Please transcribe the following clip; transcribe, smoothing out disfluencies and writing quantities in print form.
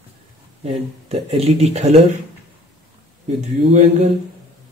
and the LED color with view angle.